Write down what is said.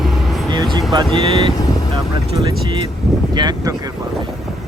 Music বাজিয়ে আমরা চলেছি গ্যাংটকের পথে।